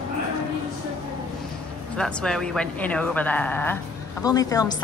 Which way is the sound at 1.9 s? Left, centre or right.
Centre.